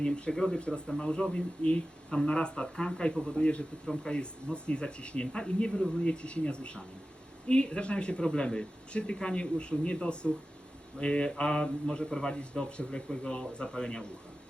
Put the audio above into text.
Przegrody, przerostem małżowin i tam narasta tkanka i powoduje, że ta trąbka jest mocniej zaciśnięta i nie wyrównuje ciśnienia z uszami. I zaczynają się problemy. Przytykanie uszu, niedosłuch, a może prowadzić do przewlekłego zapalenia ucha.